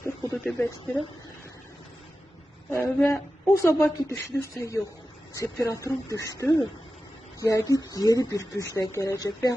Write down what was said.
Bunu demək istəyirəm. Və o zaman ki düşünürsən, yox, temperaturum düşdü, yəqin yeni bir güclə gələcək. Və